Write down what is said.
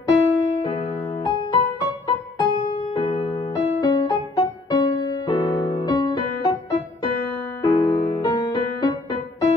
(no speech)